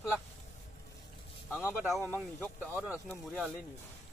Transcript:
Pla. Angaba da·o mamang nijok, da·oro na·songna muri ale ni.